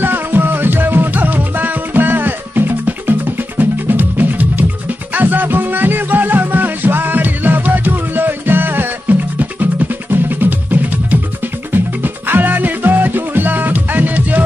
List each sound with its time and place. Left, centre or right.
0.0 s music: right